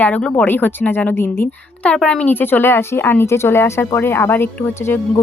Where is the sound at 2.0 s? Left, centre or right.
Left.